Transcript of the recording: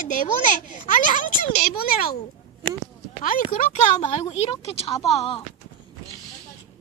내보내. 아니, 항충 내보내라고. 응? 아니, 그렇게 말고 이렇게 잡아.